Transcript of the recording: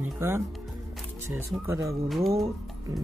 그러니까 제 손가락으로.